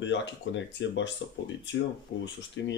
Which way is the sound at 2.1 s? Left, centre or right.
Left.